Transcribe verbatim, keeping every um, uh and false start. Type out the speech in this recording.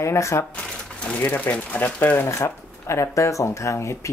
นะครับ อันนี้ก็จะเป็นอะแดปเตอร์นะครับอะแดปเตอร์ของทาง HP.